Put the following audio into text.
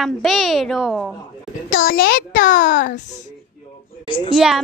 Campero. Toletos. Y a